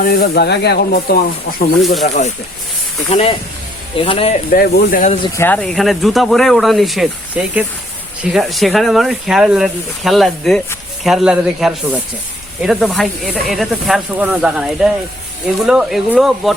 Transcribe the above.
জায়গাকে এখন বর্তমান অসম্মান করে রাখা হয়েছে। এখানে এখানে ব্যয়বহুল দেখা যাচ্ছে খ্যার, এখানে জুতা পরে ওঠা নিষেধ। সেই ক্ষেত্রে সেখানে মানুষ খ্যার খ্যার লাগতে খ্যার শুকাচ্ছে। এটা তো ভাই, এটা তো খ্যার শুকানোর জায়গা না। এটা এগুলো এগুলো।